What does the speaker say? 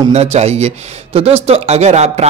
घूमना चाहिए। तो दोस्तों अगर आप